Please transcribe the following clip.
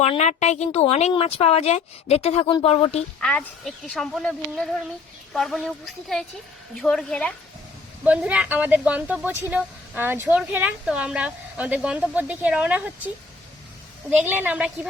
কর্নারটায় কিন্তু অনেক মাছ পাওয়া যায়। দেখতে থাকুন পর্বটি। আজ একটি সম্পূর্ণ ভিন্নধর্মী পর্ব নিয়ে উপস্থিত হয়েছি, ঝোড় ঘেরা। বন্ধুরা, আমাদের গন্তব্য ছিল ঝোড় ঘেরা, তো আমরা আমাদের গন্তব্যের দিকে রওনা হচ্ছি। দেখলেন আমরা কিভাবে।